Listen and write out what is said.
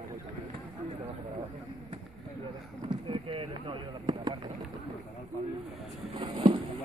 No, yo la primera parte, ¿no?